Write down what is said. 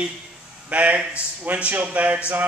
Bags, windshield bags on.